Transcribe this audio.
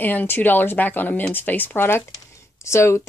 and $2 back on a men's face product. So